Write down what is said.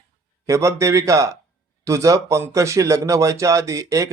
हे बघ देविका, तुझं पंकजशी लग्न व्हायच्या आधी एक